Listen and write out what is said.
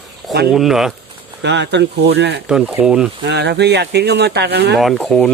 คูณเหรอ ต้นคูณนะ ต้นคูณ ถ้าพี่อยากกินก็มาตัดเอานะ บอนคูณ